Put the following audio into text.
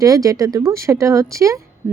যেটা দেবো সেটা হচ্ছে।